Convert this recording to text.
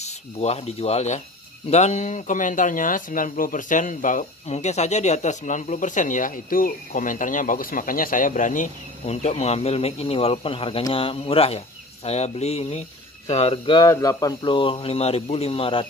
Buah dijual ya. Dan komentarnya 90%, mungkin saja di atas 90% ya. Itu komentarnya bagus, makanya saya berani untuk mengambil mic ini walaupun harganya murah ya. Saya beli ini seharga 85.500.